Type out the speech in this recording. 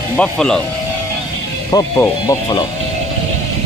Buffalo. Popo buffalo.